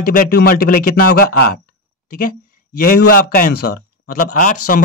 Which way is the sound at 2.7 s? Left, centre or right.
Left.